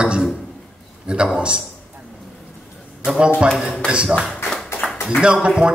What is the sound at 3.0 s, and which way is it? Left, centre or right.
A man's voice, centre.